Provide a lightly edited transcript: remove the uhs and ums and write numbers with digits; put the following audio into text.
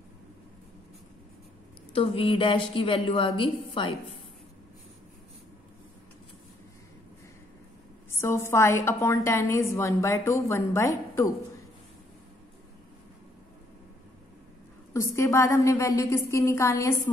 तो v dash की value आ गई 5। So 5 upon 10 is 1/2, 1/2। उसके बाद हमने वैल्यू किसकी निकालनी है?